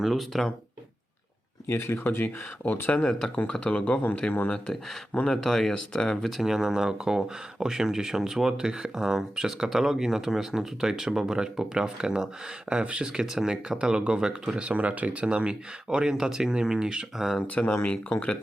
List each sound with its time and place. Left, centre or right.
0.0 s speech: centre
1.7 s speech: left
3.1 s speech: centre
3.5 s speech: left
5.3 s speech: centre
6.3 s speech: centre
12.7 s speech: right
13.3 s speech: centre
14.7 s speech: right; by 17.1 s centre
17.4 s speech: left